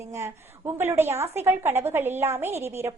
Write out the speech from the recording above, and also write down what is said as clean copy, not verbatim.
உங்களுடைய ஆசைகள் கனவுகள் எல்லாமே நிறைவேற.